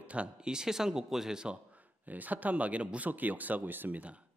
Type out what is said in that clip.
이 세상 곳곳에서 사탄 마귀는 무섭게 역사하고 있습니다.